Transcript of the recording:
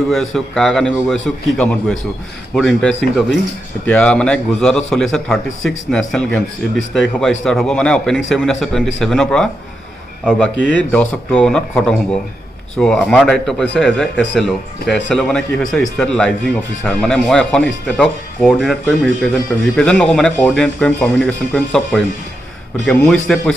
গৈ আছোঁ, কাক আনিব গৈ আছোঁ, কি কামত গৈ আছোঁ, বহুত ইণ্টাৰেষ্টিং টপিক। এতিয়া মানে গুজৰাটত চলি আছে 36 নেশ্যনেল গেমছ। এই 20 তাৰিখৰ পৰা ষ্টাৰ্ট হ'ব, মানে অ'পেনিং চেৰেমনি আছে 27ৰ পৰা আৰু বাকী 10 অক্টোবৰমানত খতম হ'ব। চ' আমাৰ দায়িত্ব পৰিছে as a SLO। এতিয়া SLO মানে কি হৈছে? State liaison officer. মানে মই এখন ষ্টেটক কোঅৰ্ডিনেট কৰিম, ৰিপ্ৰেজেণ্ট কৰিম, ৰিপ্ৰেজেণ্ট নকৰোঁ, মানে কোঅৰ্ডিনেট কৰিম, কমিউনিকেশ্যন কৰিম, চব কৰিম। গতিকে মোৰ ষ্টেট পৰিছে।